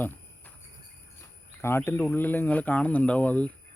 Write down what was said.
കാട്ടിന്റെ ഉള്ളിൽ നിങ്ങൾ കാണുന്നുണ്ടാവും അത്.